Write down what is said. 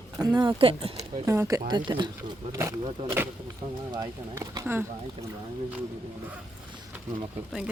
എന്നാൽ okay okay, Tata. പുസ്തകങ്ങൾ വായിക്കണേ, വായിക്കണം. വായനയിലൂടെ നമുക്ക്. ഭയങ്കര.